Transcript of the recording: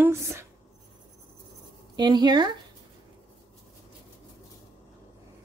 In here.